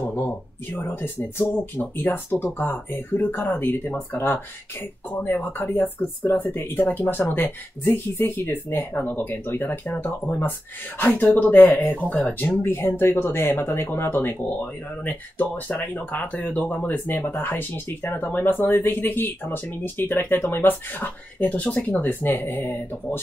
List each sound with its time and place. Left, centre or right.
0.1 s speech: left
5.1 s speech: left
15.0 s speech: left